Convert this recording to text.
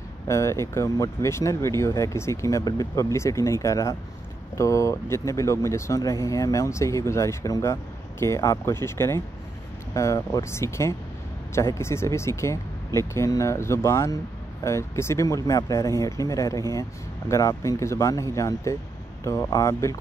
एक motivational video है किसी की, मैं पब्लिसिटी नहीं कर रहा। तो जितने भी लोग मुझे सुन रहे हैं, मैं उनसे यही गुजारिश करूँगा कि आप कोशिश करें और सीखें, चाहे किसी से भी सीखें, लेकिन ज़ुबान किसी भी मुल्क में आप रह रहे हैं, इटली में रह रहे हैं, अगर आप इनकी ज़ुबान नहीं जानते तो आप बिल्कुल।